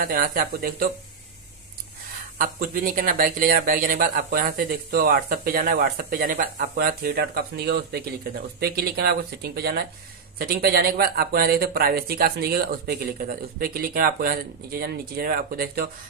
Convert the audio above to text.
तो यहाँ से आपको देखते हो आप कुछ भी नहीं करना, बैक चले जाना। बैक जाने के बाद आपको यहाँ से देखते हो व्हाट्सएप पे जाना है। व्हाट्सएप पे जाने के बाद आपको यहाँ 3 डॉट का ऑप्शन दिखेगा, उस पर क्लिक करना है। उस पर क्लिक करना, आपको सेटिंग पे जाना है। सेटिंग पे जाने के बाद आपको यहाँ देखते हो प्राइवेसी का ऑप्शन दिखेगा, उस पर क्लिक करना है। उस पर क्लिक करना, आपको यहाँ नीचे जाना। नीचे जाने के बाद आपको देखते हो।